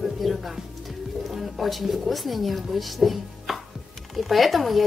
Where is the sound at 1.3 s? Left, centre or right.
Centre.